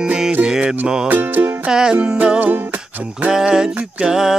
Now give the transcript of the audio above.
Needed more. And though I'm glad you got.